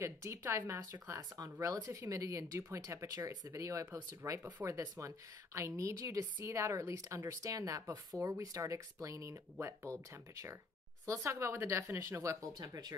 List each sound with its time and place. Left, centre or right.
0.0 s a woman's voice: right
12.5 s speech: right